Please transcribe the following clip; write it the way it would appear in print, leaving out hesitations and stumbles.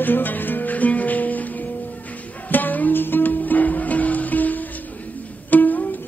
(no speech)